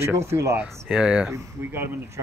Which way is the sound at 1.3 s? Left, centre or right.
Right.